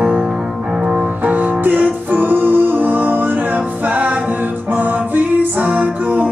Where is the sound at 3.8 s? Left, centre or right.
Right.